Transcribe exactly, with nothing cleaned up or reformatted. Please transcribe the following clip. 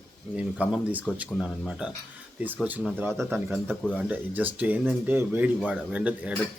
నేను ఖమ్మం తీసుకొచ్చుకున్నాను అనమాట. తీసుకొచ్చుకున్న తర్వాత తనకి అంత అంటే జస్ట్ ఏంటంటే వేడి వాడ ఎండ ఎడ.